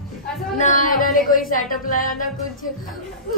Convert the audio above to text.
ना इन्होंने कोई सेटअप लाया ना कुछ।